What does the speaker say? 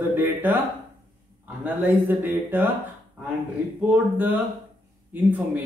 The data, analyze the data and report the information.